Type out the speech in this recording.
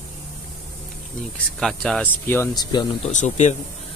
Ini kaca spion, spion untuk supir.